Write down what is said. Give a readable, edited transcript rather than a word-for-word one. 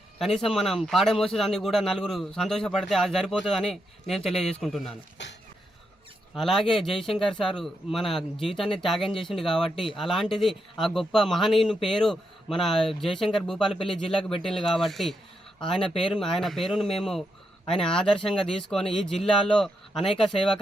కనీసం మనం పాడే మోసేదాన్ని కూడా నలుగురు సంతోషపడితే అది సరిపోతుందని నేను తెలియజేసుకుంటున్నాను. అలాగే జయశంకర్ సారు మన జీవితాన్ని త్యాగం చేసిండు కాబట్టి అలాంటిది ఆ గొప్ప మహనీయుని పేరు మన జయశంకర్ భూపాలపల్లి జిల్లాకు పెట్టింది కాబట్టి ఆయన పేరును మేము ఆయన ఆదర్శంగా తీసుకొని ఈ జిల్లాలో అనేక సేవా.